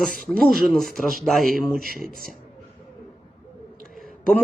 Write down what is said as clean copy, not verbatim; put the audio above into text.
Заслужено страждає і мучається.